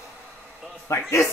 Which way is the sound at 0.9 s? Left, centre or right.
Left.